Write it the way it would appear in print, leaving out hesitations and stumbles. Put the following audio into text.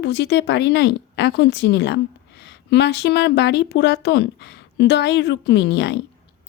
বুঝিতে পারি নাই, এখন চিনিলাম। মাসিমার বাড়ি পুরাতন দয় রুক্মিণিয়ায়।